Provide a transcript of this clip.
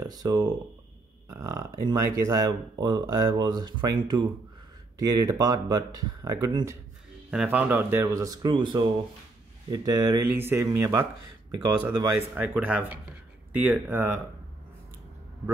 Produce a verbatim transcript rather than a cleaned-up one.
So uh, in my case, I, I was trying to tear it apart, but I couldn't, and I found out there was a screw, so it uh, really saved me a buck, because otherwise I could have tear, uh,